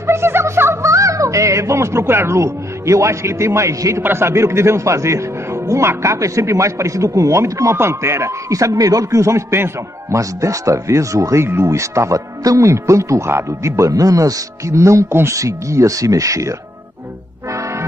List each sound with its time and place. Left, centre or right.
0.0 s music: right
4.0 s speech: right
17.5 s music: right